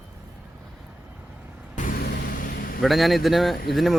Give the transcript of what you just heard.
ഇവിടെ ഞാൻ ഇതിന്